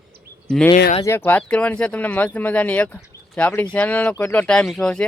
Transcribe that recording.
ને આજે એક વાત કરવાની છે તમને મસ્ત મજાની એક, કે આપણી ચેનલનો કેટલો ટાઈમ શો છે.